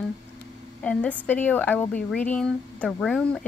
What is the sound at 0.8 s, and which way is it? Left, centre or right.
Speech, centre.